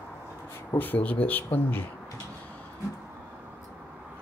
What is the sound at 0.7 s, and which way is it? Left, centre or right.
Speech, left.